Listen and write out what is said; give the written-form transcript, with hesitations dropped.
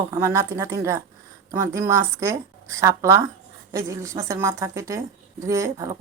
আমার নাতি নাতিনরা, তোমার দিম্মা আজকে শাপলা, এই যে ইলিশ মাছের মাথা কেটে ধুয়ে ভালো।